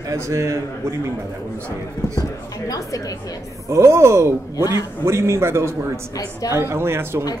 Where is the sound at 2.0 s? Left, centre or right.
Left.